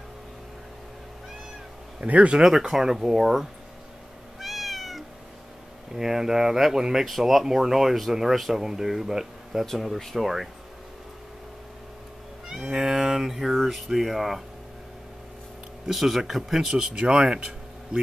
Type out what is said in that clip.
And here's another carnivore. And that one makes a lot more noise than the rest of them do, but that's another story. And here's the, this is a Capensis giant.